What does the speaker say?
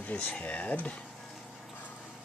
His head.